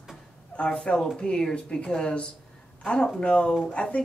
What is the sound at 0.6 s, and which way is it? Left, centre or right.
Speech, left.